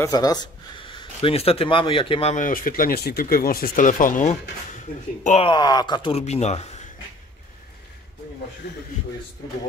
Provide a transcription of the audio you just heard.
Zaraz. Tutaj niestety mamy, jakie mamy oświetlenie, czyli tylko i wyłącznie z telefonu. O, jaka turbina. To nie ma śruby, tylko jest strugowo.